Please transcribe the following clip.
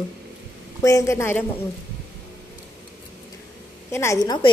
Quen cái này đây mọi người. Cái này thì nó về.